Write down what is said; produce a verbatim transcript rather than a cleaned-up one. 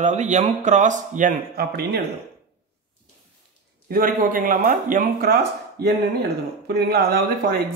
அதாவது M cross என் அப்படின்னு எழுதணும். இது வரைக்கும் ஓகேங்களாமா? எம் கிராஸ் என்னன்னு எழுதணும், புரியுதுங்களா? அதாவது ஃபார்.